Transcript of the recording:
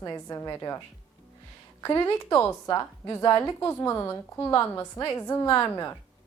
İzin veriyor. Klinik de olsa güzellik uzmanının kullanmasına izin vermiyor.